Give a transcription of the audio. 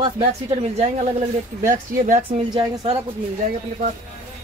पास back seater मिल जाएंगे, अलग अलग रेट की बैग्स चाहिए बैग्स मिल जाएंगे, सारा कुछ मिल जाएगा अपने पास।